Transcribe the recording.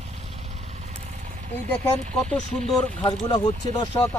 এই দেখেন কত সুন্দর ঘাসগুলো হচ্ছে দর্শক।